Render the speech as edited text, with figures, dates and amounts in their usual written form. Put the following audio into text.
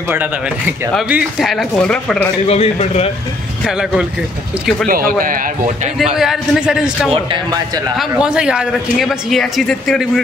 पढ़ा था मैंने क्या? अभी थैला खोल रहा, पढ़ रहा, देखो अभी पढ़ रहा है थैला खोल के, उसके ऊपर लिखा हुआ है। यार, बहुत टाइम देखो यार, इतने सारे सिस्टम बहुत टाइम बाद चला। हम कौन सा याद रखेंगे, बस ये चीज़ इतनी।